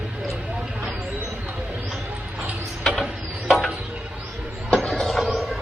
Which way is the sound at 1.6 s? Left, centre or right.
Centre.